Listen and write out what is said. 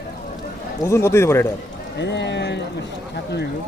ওজন কত হতে পারে এটা? 7 মিনিট।